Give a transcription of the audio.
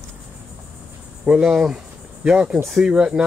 Well, y'all can see right now.